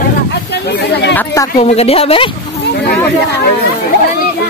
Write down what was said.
Atak mo mga diha be.